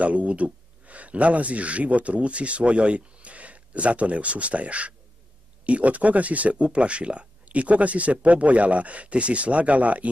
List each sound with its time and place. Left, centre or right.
0.0 s speech: right